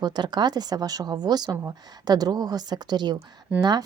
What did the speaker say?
Торкатися вашого восьмого та другого секторів на.